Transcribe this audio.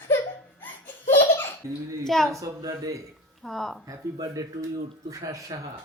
Returns of the day. হ্যাঁ। Happy birthday to you, Tushar Saha.